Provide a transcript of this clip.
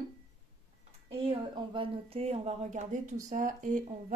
Et on va noter, on va regarder tout ça et on va